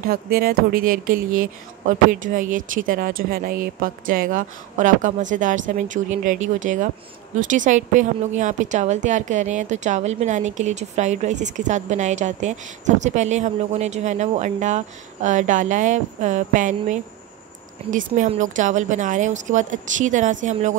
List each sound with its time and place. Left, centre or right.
0.1 s a woman's voice: right